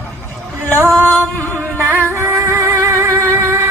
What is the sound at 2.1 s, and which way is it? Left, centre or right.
Music, right.